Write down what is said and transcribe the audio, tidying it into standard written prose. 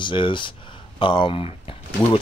Is we were